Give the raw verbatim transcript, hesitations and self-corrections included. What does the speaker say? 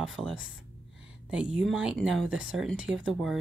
Theophilus, that you might know the certainty of the words.